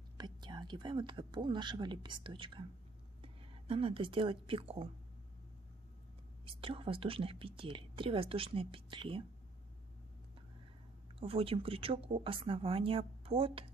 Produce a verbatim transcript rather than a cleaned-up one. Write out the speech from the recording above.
Подтягиваем вот это пол нашего лепесточка. Нам надо сделать пико из трех воздушных петель. Три воздушные петли. Вводим крючок у основания под.